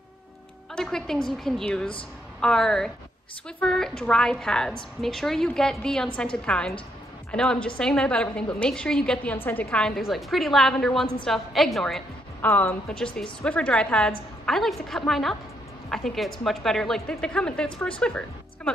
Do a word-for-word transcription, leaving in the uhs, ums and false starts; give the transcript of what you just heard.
Other quick things you can use are Swiffer dry pads. Make sure you get the unscented kind. I know I'm just saying that about everything, but make sure you get the unscented kind. There's like pretty lavender ones and stuff, ignore it. Um, but just these Swiffer dry pads. I like to cut mine up. I think it's much better. Like they, they come, in, it's for a Swiffer. It's come